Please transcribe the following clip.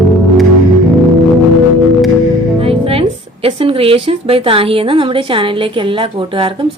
Hi friends, SN Creations by Thahi എന്ന നമ്മുടെ ചാനലിലേക്ക് എല്ലാ കൂട്ടുകാർക്കും